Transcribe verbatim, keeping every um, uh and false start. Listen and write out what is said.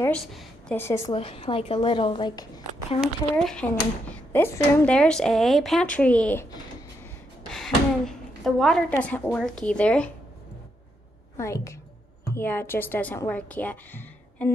This is like a little like counter, and in this room there's a pantry. And then the water doesn't work either. Like, yeah, it just doesn't work yet. And